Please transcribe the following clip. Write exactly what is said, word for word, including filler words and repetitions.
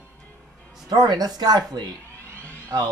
Storming the Skyfleet. Oh.